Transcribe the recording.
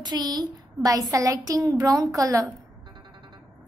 Tree by selecting brown color.